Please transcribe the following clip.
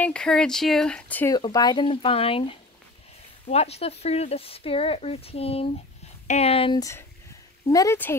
I encourage you to abide in the vine, watch the fruit of the Spirit routine, and meditate.